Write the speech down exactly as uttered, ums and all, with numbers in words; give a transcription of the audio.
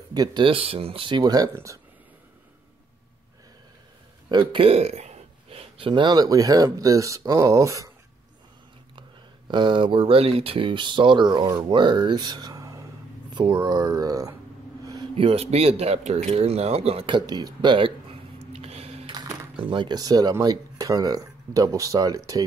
Get this and see what happens. Okay, so now that we have this off, uh, we're ready to solder our wires for our uh, U S B adapter here. Now I'm gonna cut these back, and like I said, I might kinda double-sided tape.